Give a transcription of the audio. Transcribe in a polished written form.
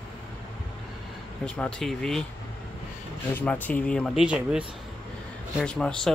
There's my TV. There's my TV and my DJ booth. There's my sub.